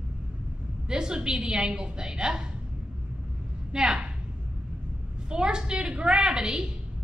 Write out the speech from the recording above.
This would be the angle theta. Now, force due to gravity.